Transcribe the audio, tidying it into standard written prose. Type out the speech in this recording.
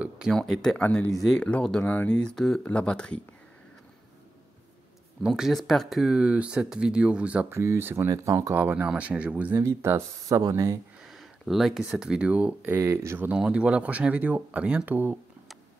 Qui ont été analysés lors de l'analyse de la batterie. Donc j'espère que cette vidéo vous a plu. Si vous n'êtes pas encore abonné à ma chaîne, je vous invite à s'abonner, liker cette vidéo et je vous donne rendez-vous à la prochaine vidéo. À bientôt.